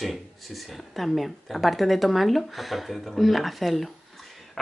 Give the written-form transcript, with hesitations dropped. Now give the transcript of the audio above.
Sí. También. Aparte de tomarlo, Aparte de tomarlo. Hacerlo.